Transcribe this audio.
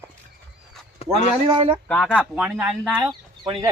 પાણી આલી લાવે. કાકા, પાણી ના આલીને આવ્યો પણ.